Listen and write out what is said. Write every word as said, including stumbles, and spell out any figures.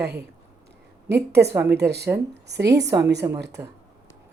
आहे. नित्य स्वामी दर्शन. श्री स्वामी समर्थ.